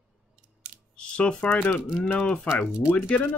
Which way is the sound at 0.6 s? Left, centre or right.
Right.